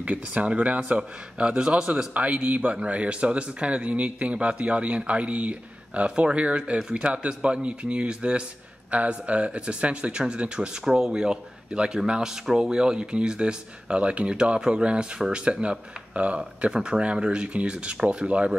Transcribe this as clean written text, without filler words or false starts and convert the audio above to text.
Get the sound to go down. So there's also this ID button right here. So this is kind of the unique thing about the Audient iD4 here. If we tap this button, you can use this as it essentially turns it into a scroll wheel, like your mouse scroll wheel. You can use this like in your DAW programs for setting up different parameters. You can use it to scroll through library.